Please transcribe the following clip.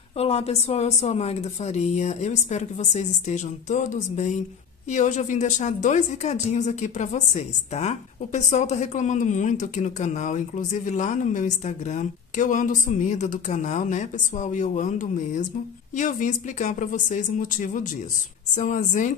Olá pessoal, eu sou a Magda Faria, eu espero que vocês estejam todos bem. E hoje eu vim deixar dois recadinhos aqui pra vocês, tá? O pessoal tá reclamando muito aqui no canal, inclusive lá no meu Instagram, que eu ando sumida do canal, né, pessoal? E eu ando mesmo. E eu vim explicar pra vocês o motivo disso. São as